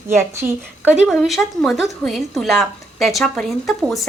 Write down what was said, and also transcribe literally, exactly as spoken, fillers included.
याची कधी भविष्यात मदत होईल तुला त्याच्यापर्यंत पोचायला.